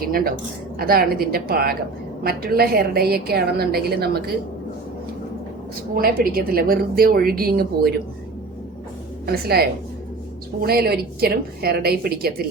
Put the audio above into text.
കണ്ടോ, അതാണ് ഇതിന്റെ പാകം. മറ്റുള്ള ഹെയർ ഡൈ ഒക്കെ ആണെന്നുണ്ടെങ്കിൽ നമുക്ക് സ്പൂണെ പിടിക്കത്തില്ല, വെറുതെ ഒഴുകി ഇങ്ങ് പോരും. മനസ്സിലായോ? സ്പൂണയിൽ ഒരിക്കലും ഹെയർ ഡൈ പിടിക്കത്തില്ല.